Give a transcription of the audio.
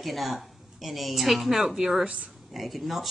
In a Take note, viewers. Yeah, you could melt.